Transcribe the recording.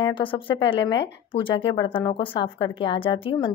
तो सबसे पहले मैं पूजा के बर्तनों को साफ़ करके आ जाती हूँ।